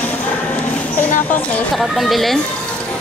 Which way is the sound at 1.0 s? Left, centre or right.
Left.